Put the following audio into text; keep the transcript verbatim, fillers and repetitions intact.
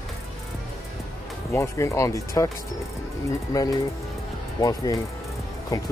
One screen on the text menu, one screen completely.